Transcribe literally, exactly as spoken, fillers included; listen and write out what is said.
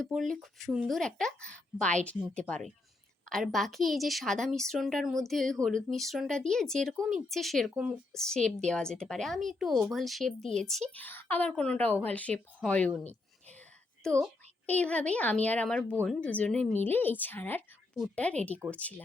পড়লে খুব সুন্দর একটা বাইট নিতে পারে। আর বাকি এই যে সাদা মিশ্রণটার মধ্যে ওই হলুদ মিশ্রণটা দিয়ে যেরকম ইচ্ছে সেরকম শেপ দেওয়া যেতে পারে। আমি একটু ওভাল শেপ দিয়েছি, আবার কোনোটা ওভাল শেপ হয়ও নি। তো এইভাবেই আমি আর আমার বোন দুজনে মিলে এই ছানার পুরটা রেডি করছিলাম।